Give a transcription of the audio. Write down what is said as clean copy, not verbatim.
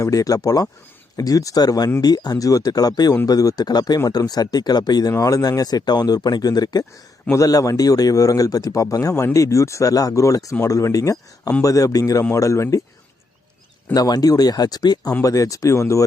வீடியோக்கில் போகலாம். Dudes fair வண்டி 5 கொத்து கலப்பை, 9 கொத்து கலப்பை மற்றும் சட்டி கலப்பை, இது நாலும் தாங்க செட்டாக வந்து விற்பனைக்கு வந்திருக்கு. முதல்ல வண்டியுடைய விவரங்கள் பற்றி பார்ப்பாங்க. வண்டி டியூட்ஸ் ஃபேரில் அக்ரோலெக்ஸ் மாடல் வண்டிங்க. 50 அப்படிங்கிற மாடல் வண்டி. இந்த வண்டியுடைய HP 50 HP வந்து.